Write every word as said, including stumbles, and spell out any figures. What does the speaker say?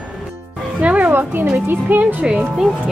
Now we're walking to Mickey's Pantry. Thank you.